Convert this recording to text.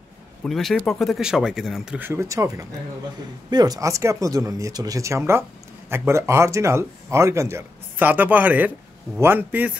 পূর্ণিমা শাড়ির পক্ষ থেকে সবাইকে জানাই আন্তরিক শুভেচ্ছা অভিনন্দন। ভিউয়ার্স, আজকে আপনার জন্য নিয়ে চলে এসেছি আমরা একবারে অরিজিনাল অর্গানজার সাদাবাহারের ওয়ান পিস।